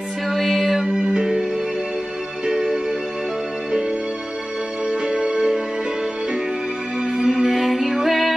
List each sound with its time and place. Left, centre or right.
0.3 s music: centre
2.4 s music: centre
4.8 s music: centre
7.0 s music: right
7.2 s music: centre